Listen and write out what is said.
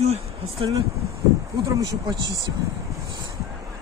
Остальное утром еще почистим.